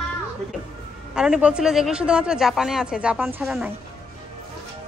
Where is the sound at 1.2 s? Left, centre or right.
Centre.